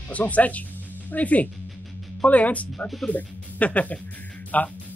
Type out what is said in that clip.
Mas são 7. Mas, enfim, falei antes, mas tá tudo bem. Tá?